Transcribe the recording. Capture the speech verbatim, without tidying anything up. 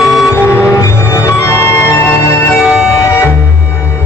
(no speech)